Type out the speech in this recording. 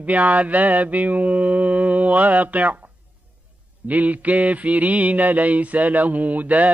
بعذاب واقع. للكافرين ليس له.